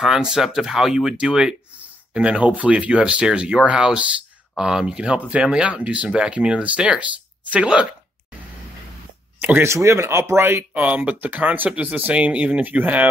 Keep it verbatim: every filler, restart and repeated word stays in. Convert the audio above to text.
Concept of how you would do it. And then hopefully if you have stairs at your house, um, you can help the family out and do some vacuuming of the stairs. Let's take a look. Okay, so we have an upright, um, but the concept is the same even if you have